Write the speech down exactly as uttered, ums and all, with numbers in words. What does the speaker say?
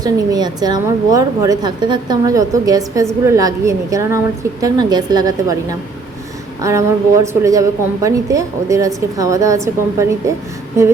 নেমে যাচ্ছে। আর আমার বর ঘরে থাকতে থাকতে আমরা যত গ্যাস ফ্যাসগুলো লাগিয়ে নিই, কেননা আমরা ঠিকঠাক না গ্যাস লাগাতে পারি না। আর আমার বর চলে যাবে কোম্পানিতে, ওদের আজকে খাওয়া দাওয়া আছে কোম্পানিতে। ভেবে।